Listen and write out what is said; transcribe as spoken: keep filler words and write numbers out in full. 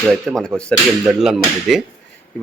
అయితే మనకు వచ్చేసరికి ఎనిమిది అడుగులు అనమాట ఇది.